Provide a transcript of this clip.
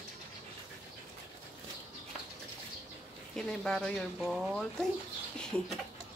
Can I borrow your ball? Thank you.